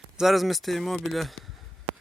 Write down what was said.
Зараз ми стоїмо біля